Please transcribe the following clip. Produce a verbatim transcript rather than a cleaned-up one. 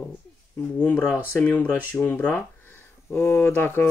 umbra, semi-umbra și umbra. Dacă